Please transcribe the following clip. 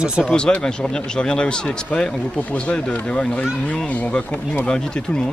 On vous proposerait, je reviendrai aussi exprès, on vous proposerait d'avoir une réunion où nous on va inviter tout le monde.